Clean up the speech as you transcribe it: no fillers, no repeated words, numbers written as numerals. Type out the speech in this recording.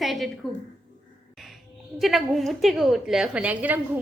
Excited খুব। একজনা ঘুমুর থেকে উঠলো এখন, একজনা ঘুম।